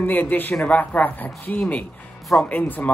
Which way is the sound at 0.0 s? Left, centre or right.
Left.